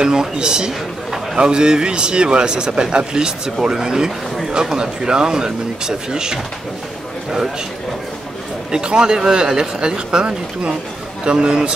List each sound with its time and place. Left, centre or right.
0.0 s a man's voice: centre
8.7 s a man's voice: right